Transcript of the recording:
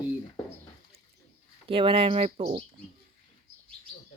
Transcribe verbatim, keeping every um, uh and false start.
เก็บอะไรไว้ปลูก